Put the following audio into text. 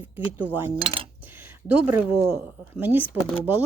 квітування. Добриво мені сподобалося.